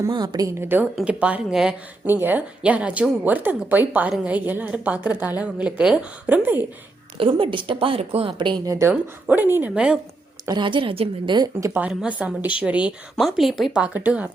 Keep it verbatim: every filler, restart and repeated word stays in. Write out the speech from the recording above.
அம்மா அப்படின்னதும், இங்கே பாருங்க, நீங்கள் யாராச்சும் ஒருத்தங்க போய் பாருங்க, எல்லாரும் பார்க்குறதால உங்களுக்கு ரொம்ப ரொம்ப டிஸ்டர்பாக இருக்கும் அப்படின்னதும் உடனே நம்ம ராஜராஜன் வந்து, இங்கே பாருமா சாமுண்டீஸ்வரி, மாப்பிள்ளையை போய் பார்க்கட்டும்.